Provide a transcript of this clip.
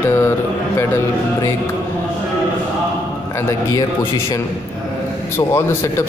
Pedal, brake and the gear position. So all the setups.